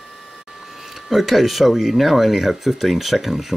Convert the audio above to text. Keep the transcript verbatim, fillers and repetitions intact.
Okay, so we now only have fifteen seconds.